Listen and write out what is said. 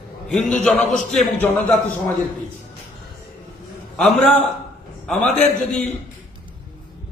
হিন্দু জনগোষ্ঠী এবং জনজাতি সমাজের পেয়েছি। আমরা আমাদের যদি